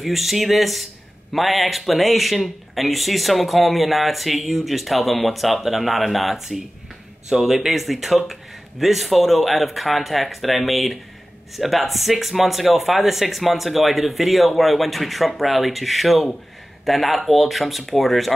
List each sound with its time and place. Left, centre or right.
0.0 s speech: centre